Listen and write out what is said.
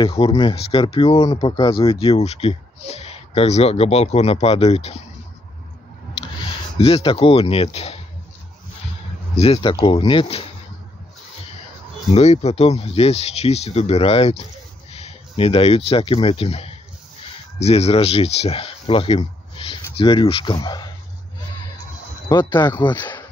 Хурме скорпионы показывают девушки, как с балкона падают. Здесь такого нет. Здесь такого нет. Ну и потом здесь чистят, убирают, не дают всяким этим здесь разжиться плохим зверюшкам. Вот так вот.